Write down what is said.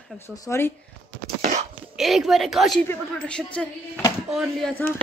I am so sorry. एक मैंने Kashi paper production से और लिया था।